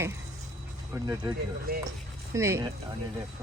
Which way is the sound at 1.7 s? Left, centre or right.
Right.